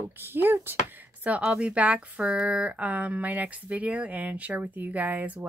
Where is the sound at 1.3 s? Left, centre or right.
Right.